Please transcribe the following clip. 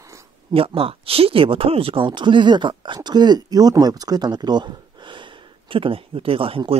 いや、まあ、強いて言えば撮る時間を作れようと思えば作れたんだけど、ちょっとね、予定が変更。